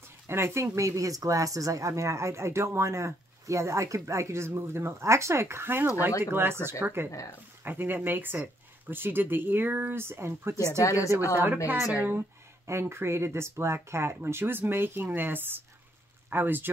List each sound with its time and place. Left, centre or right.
0.3 s speech: right
7.1 s speech: left
7.6 s speech: right
10.8 s speech: left
11.3 s speech: right
12.6 s speech: right